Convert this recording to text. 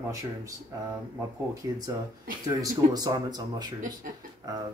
Mushrooms. My poor kids are doing school assignments on mushrooms.